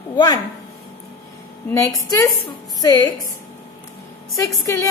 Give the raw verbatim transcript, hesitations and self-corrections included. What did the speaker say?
One. Next is six. Six के लिए।